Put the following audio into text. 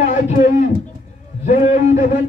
Ake yi jihohi daban.